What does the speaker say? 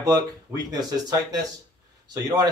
Book, weakness is tightness. So you don't want to